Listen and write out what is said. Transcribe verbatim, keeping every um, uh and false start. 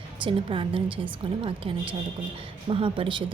చిన్న ప్రార్థన చేసుకొని వాక్యాన్ని చదువుకుందాం. మహాపరిశుద్ధ.